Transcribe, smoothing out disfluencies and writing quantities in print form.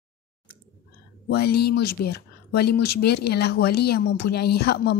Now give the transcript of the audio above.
Wali mujbir. Wali mujbir ialah wali yang mempunyai hak